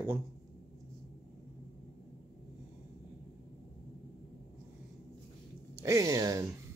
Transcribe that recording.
One. And